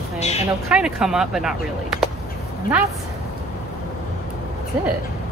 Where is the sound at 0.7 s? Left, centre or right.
Centre.